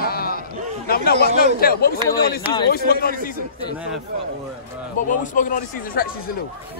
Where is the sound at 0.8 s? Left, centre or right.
Left.